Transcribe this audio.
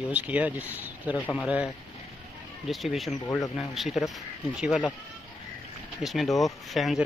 Use किया है, जिस तरफ हमारा डिस्ट्रीब्यूशन बोर्ड लगना है उसी तरफ इंची वाला। इसमें दो फैंस।